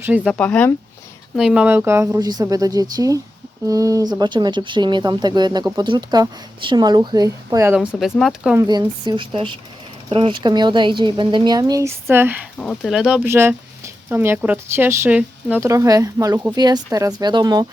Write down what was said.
Przejść zapachem. No i mamełka wróci sobie do dzieci i zobaczymy, czy przyjmie tam tego jednego podrzutka. Trzy maluchy pojadą sobie z matką, więc już też troszeczkę mi odejdzie i będę miała miejsce. O tyle dobrze. To mnie akurat cieszy. No trochę maluchów jest, teraz wiadomo.